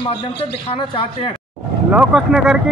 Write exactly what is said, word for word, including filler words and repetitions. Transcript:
माध्यम से दिखाना चाहते हैं। लवकुश नगर की।